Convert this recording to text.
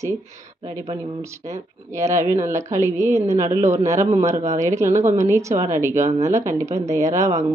Ready பண்ணி முடிச்சிட்டேன். எறாவையும் நல்லா கழுவி இந்த நடுவில் ஒரு நரம்பு மாதிரி இருக்கும், அதை எடுக்கலைன்னா கொஞ்சம் நீச்ச வாடை அடிக்கும். அதனால் கண்டிப்பாக இந்த எறா வாங்கும்.